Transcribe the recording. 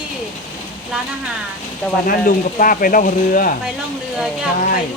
ร้านอาหาร ตอนนั้นลุงกับป้าไปล่องเรือ ไปล่องเรือย่าไป